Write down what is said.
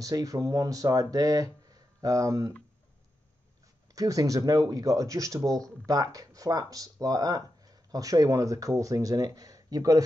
See from one side there. A few things of note, you've got adjustable back flaps like that. I'll show you one of the cool things in it. You've got a